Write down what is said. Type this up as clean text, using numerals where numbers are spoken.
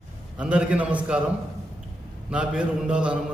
అందరికీ నమస్కారం. నా పేరు ఉండాల.